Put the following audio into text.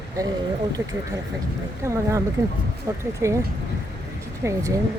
Ortaköy tarafa gitmekti ama ben bugün Ortaköy'e gitmeyeceğim.